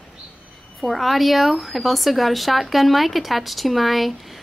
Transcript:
For audio, I've also got a shotgun mic attached to my